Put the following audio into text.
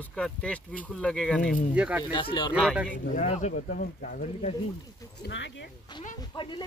उसका टेस्ट बिल्कुल लगेगा नहीं। ये काटने से।